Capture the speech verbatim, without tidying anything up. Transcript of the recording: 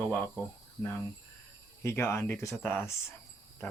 Gawa ako ng higaan dito sa taas.